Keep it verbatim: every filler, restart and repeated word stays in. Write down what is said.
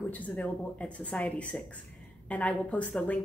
Which is available at Society six. And I will post the link.